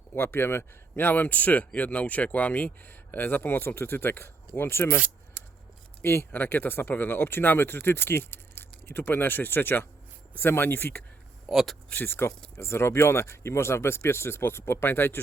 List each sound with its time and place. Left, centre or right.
0.1 s speech: left
6.0 s speech: left
11.4 s speech: centre
12.0 s speech: left